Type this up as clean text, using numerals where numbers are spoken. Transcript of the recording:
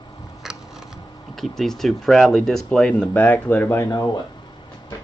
Keep these two proudly displayed in the back to let everybody know what